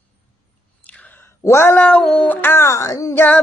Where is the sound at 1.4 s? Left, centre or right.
Left.